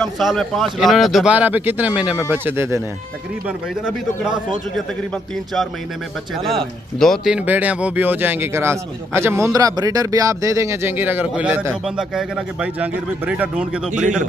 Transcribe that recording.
साल में 5 लाख। इन्होंने दोबारा भी कितने महीने में बच्चे दे देने हैं? तकरीबन भाईजान अभी तो क्रॉस हो चुके हैं, तकरीबन 3-4 महीने में बच्चे दे देने हैं। 2-3 भेड़े हैं वो भी हो जाएंगी क्रॉस। अच्छा मुंद्रा ब्रीडर भी आप दे देंगे जहांगीर अगर कोई लेता है? जो बंदा कहेगा ना कि भाई जहांगीर भाई ब्रीडर ढूंढ के दो, ब्रीडर।